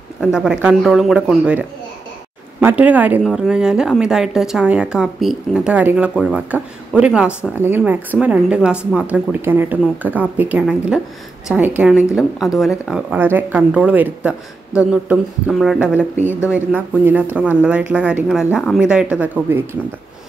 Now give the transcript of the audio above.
എന്താ പറയുക, കൺട്രോളും കൂടെ കൊണ്ടുവരിക. മറ്റൊരു കാര്യം എന്ന് പറഞ്ഞു കഴിഞ്ഞാൽ അമിതമായിട്ട് ചായ, കാപ്പി അങ്ങനത്തെ കാര്യങ്ങളൊക്കെ ഒഴിവാക്കുക. ഒരു ഗ്ലാസ് അല്ലെങ്കിൽ മാക്സിമം 2 ഗ്ലാസ് മാത്രം കുടിക്കാനായിട്ട് നോക്കുക. കാപ്പിയൊക്കെ ആണെങ്കിൽ ചായയൊക്കെ ആണെങ്കിലും അതുപോലെ വളരെ കൺട്രോൾ വരുത്തുക. ഇതൊന്നൊട്ടും നമ്മൾ ഡെവലപ്പ് ചെയ്ത് വരുന്ന കുഞ്ഞിന് അത്ര നല്ലതായിട്ടുള്ള കാര്യങ്ങളല്ല അമിതമായിട്ട് ഇതൊക്കെ ഉപയോഗിക്കുന്നത്.